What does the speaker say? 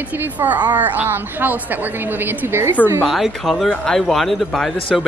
TV for our house that we're gonna be moving into very soon. For my color, I wanted to buy this so bad.